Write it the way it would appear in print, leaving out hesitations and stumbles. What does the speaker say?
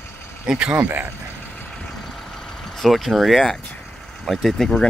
In combat. So it can react like they think we're going.